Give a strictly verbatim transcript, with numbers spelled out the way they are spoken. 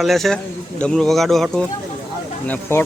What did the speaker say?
લે છે ડમરું વગાડો હતું અને ફોટો.